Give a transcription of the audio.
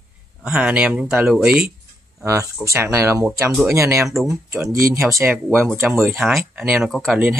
Đó, hai anh em chúng ta lưu ý. Cục sạc này là 150 nha anh em, đúng chuẩn zin theo xe của Wave 110 Thái. Anh em nào có cần liên hệ.